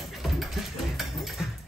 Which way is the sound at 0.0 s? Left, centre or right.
Centre.